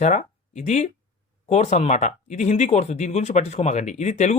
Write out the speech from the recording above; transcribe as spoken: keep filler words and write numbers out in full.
ఇది కోర్స్ అన్నమాట. ఇది హిందీ కోర్సు, దీని గురించి పట్టించుకోమాకండి. ఇది తెలుగు.